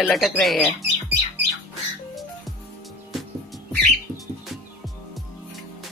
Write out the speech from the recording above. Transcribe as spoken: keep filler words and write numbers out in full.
लटक रहे हैं।